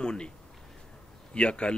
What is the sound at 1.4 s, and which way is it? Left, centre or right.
Speech, left.